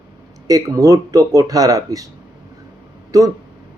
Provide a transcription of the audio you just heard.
એક મોટો કોઠાર આપીશ. તું.